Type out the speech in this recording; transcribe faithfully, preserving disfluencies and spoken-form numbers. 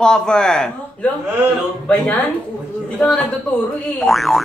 Cover. Lo? Lo? Ba yan? Hindi ka nga nagtuturo eh.